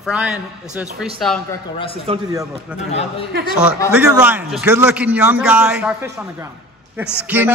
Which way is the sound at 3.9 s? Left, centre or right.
Centre.